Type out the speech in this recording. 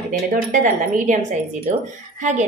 ದೊಡ್ಡದಲ್ಲ, medium size ಇದು. ಹಾಗೆ.